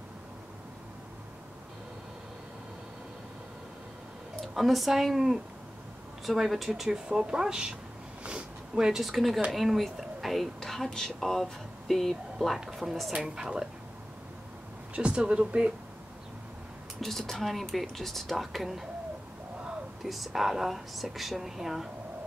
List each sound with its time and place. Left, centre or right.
4.6 s a woman's voice: centre
8.2 s a sound: right
9.0 s a woman's voice: centre
15.0 s speech: right
17.0 s speech: centre
20.0 s speech: centre